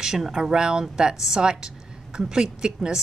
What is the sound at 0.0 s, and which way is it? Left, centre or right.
A woman's voice, centre.